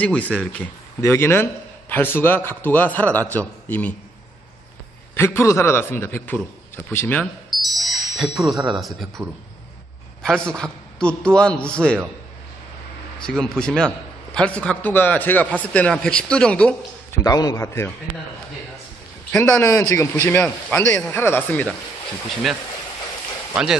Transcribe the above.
찌고 있어요, 이렇게. 근데 여기는 발수가 각도가 살아났죠, 이미. 100% 살아났습니다. 100%. 자, 보시면 100% 살아났어요. 100%. 발수 각도 또한 우수해요. 지금 보시면 발수 각도가 제가 봤을 때는 한 110도 정도 지금 나오는 것 같아요. 펜다는 지금 보시면 완전히 살아났습니다. 지금 보시면 완전히.